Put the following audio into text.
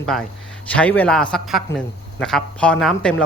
ไป ใช้เวลาสักพักหนึ่งนะครับ พอน้ำเต็มระ